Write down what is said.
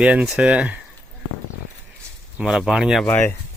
બેન છે, અમારા ભાણિયા ભાઈ.